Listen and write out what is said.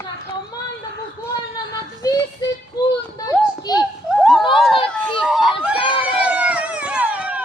Команда буквально на 2 секундочки. Молодці! А зараз.